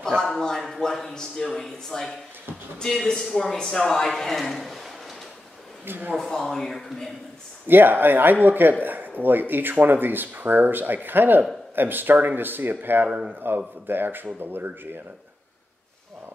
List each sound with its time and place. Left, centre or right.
0.0 s a sound: centre
0.6 s speech: centre
5.9 s speech: right
6.1 s speech: centre
7.6 s speech: right